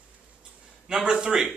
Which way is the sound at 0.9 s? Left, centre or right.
Centre.